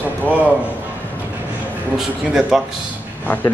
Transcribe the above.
Só tô por um suquinho detox. Aquele.